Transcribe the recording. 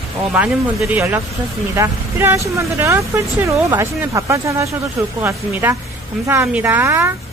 많은 분들이 연락 주셨습니다. 필요하신 분들은 풀치로 맛있는 밥 반찬 하셔도 좋을 것 같습니다. 감사합니다.